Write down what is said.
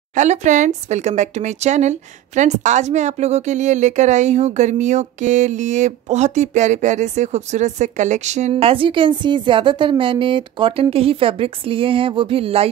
Hello friends, welcome back to my channel. Friends, आज मैं आप लोगों के लिए लेकर आई हूँ गर्मियों के लिए बहुत ही प्यारे प्यारे से खूबसूरत से collection. As you can see, ज़्यादातर मैंने कॉटन के ही फैब्रिक्स लिए हैं, वो भी लाइट।